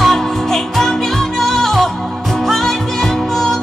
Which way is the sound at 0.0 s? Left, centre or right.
Centre.